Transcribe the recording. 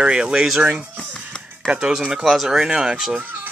Area lasering. Got those in the closet right now, actually.